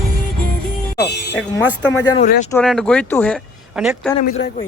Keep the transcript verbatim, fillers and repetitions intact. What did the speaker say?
એક મસ્ત મજાનું રેસ્ટોરન્ટ ગોઈતું છે અને એક તો એને મિત્રો કોઈ.